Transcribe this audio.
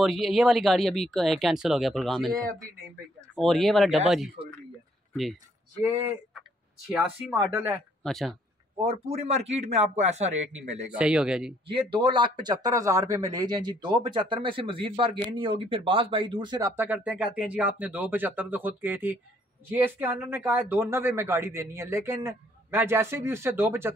और ये वाली गाड़ी अभी कैंसिल हो गया प्रोग्राम इनका। ये अभी नहीं भाई, और ये वाला डब्बा जी। खुल गई है। जी। ये 86 मॉडल है। अच्छा। और पूरी मार्केट में आपको ऐसा रेट नहीं मिलेगा। सही हो गया जी। ये 2,75,000 रुपये में ले जाएं जी। 2.75 में से मजीद बार्गेन नहीं होगी। फिर बाज़ भाई दूर से राब्ता करते हैं, कहते हैं जी आपने 2.75 तो खुद कही थी। ये इसके आनर ने कहा है 2.90 में गाड़ी देनी है, लेकिन मैं जैसे भी उससे 2.75।